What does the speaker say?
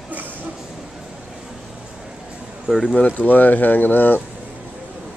30-minute delay, hanging out.